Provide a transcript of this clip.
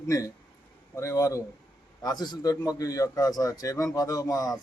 మరి వారు ఆశీస్సులతో మాకు ఈ యొక్క చైర్మన్ పదవి మా.